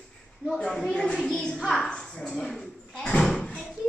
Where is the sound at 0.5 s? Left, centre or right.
Centre.